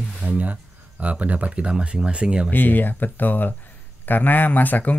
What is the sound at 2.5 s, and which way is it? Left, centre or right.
Speech, left.